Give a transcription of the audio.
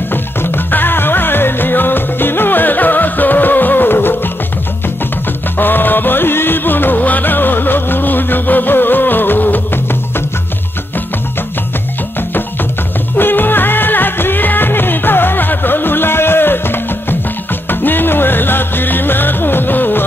Àwa ènìyàn inú ẹ̀ lọ́sọ̀ọ́. Ọmọ ìbùnú adáwọ̀ ló burú ju gbogbo. Nínú ayé láti rí ẹni tó látọ̀lú láyé. Nínú ẹ̀ láti rí mẹ́kúnnù.